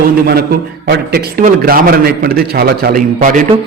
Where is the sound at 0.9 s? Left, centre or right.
Right.